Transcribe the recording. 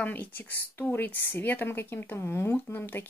И текстурой, и цветом каким-то мутным таким.